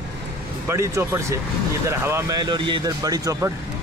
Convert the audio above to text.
बड़ी चौपड़ से इधर हवा महल और ये इधर बड़ी चौपड़।